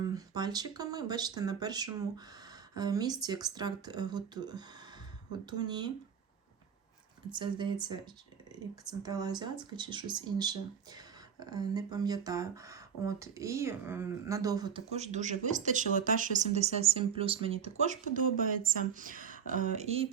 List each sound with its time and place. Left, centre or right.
0.0 s speech: centre
7.3 s a woman's voice: centre